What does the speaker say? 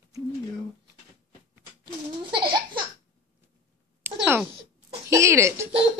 Here you go. Oh, he ate it.